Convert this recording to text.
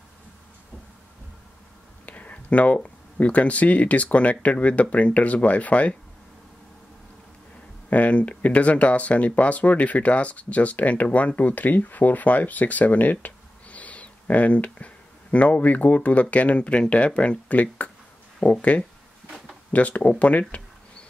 Now you can see it is connected with the printer's Wi-Fi, and it doesn't ask any password. If it asks, just enter 12345678. And now we go to the Canon Print app and click OK. Just open it.